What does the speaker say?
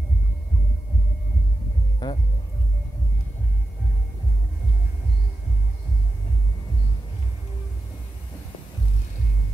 え？